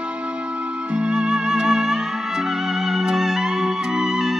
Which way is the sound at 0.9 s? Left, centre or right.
Centre.